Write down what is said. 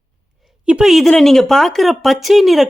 இப்போ இதில் நீங்கள் பார்க்குற பச்சை நிற